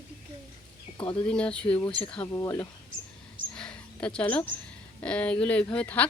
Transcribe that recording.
কতদিন আর শুয়ে বসে খাবো বলো। তা চলো, এগুলো এইভাবে থাক।